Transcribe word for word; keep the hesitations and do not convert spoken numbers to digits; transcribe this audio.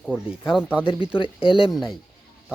করবেই, কারণ তাদের ভিতরে এলেম নাই।